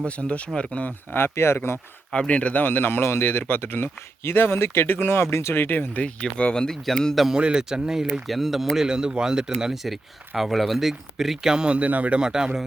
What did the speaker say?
ரொம்ப சந்தோஷமாக இருக்கணும், ஹாப்பியாக இருக்கணும் அப்படின்றதான் வந்து நம்மளும் வந்து எதிர்பார்த்துட்டு இருந்தோம். இதை வந்து கெடுக்கணும் அப்படின்னு சொல்லிகிட்டே வந்து இவ வந்து எந்த மூலையில், சென்னையில் எந்த மூலையில் வந்து வாழ்ந்துட்டு இருந்தாலும் சரி, அவளை வந்து பிரிக்காமல் வந்து நான் விட மாட்டேன். அவளை.